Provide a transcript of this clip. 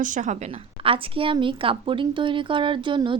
সমস্যা হবে না। আজকে আমি কাপ পুডিং তৈরি করার জন্য।